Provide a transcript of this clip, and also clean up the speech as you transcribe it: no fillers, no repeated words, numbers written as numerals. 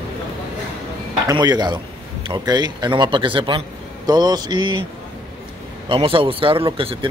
Hemos llegado, ok, ahí nomás para que sepan todos, y vamos a buscar lo que se tiene.